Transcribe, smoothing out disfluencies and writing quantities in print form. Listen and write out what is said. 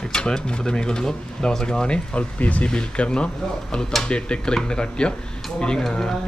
Expert. මොකද මේගොල්ලෝ දවස ගානේ අලුත් PC build කරනවා, අලුත් අප්ඩේට් එක්කලා ඉන්න කට්ටිය. ඉතින්.